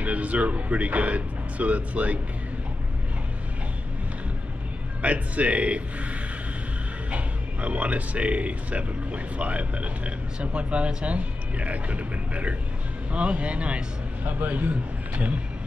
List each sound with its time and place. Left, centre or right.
0.0 s speech: right
5.0 s speech: right
7.1 s speech: right
14.2 s a man's voice: right